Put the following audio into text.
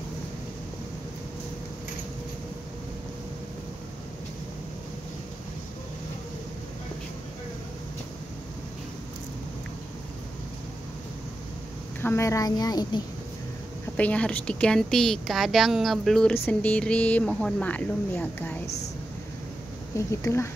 Kameranya ini, HP-nya harus diganti, kadang ngeblur sendiri, mohon maklum ya guys. Ya gitulah.